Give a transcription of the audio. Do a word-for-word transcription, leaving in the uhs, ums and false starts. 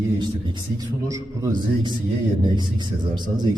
Y eşittir eksi x olur. Burada z eksi y yerine eksi x yazarsanız eksi